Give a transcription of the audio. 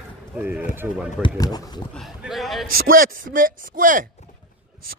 Yeah, talk about breaking up. Square, Smith, square.